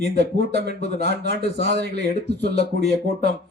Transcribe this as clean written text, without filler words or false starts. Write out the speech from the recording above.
இந்த கூட்டம் என்பது 4 ஆண்டு சாதனைகளை எடுத்துச் சொல்லக்கூடிய கூட்டம்.